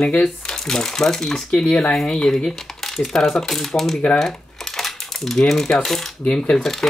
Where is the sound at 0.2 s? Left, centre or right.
Centre.